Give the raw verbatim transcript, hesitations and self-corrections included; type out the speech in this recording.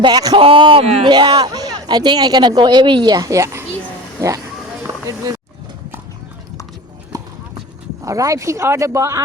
Back home. Yeah, I think I gonna go every year. Yeah yeah It was Alright, pick all the ball.